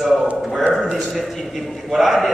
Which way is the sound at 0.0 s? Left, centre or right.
Centre.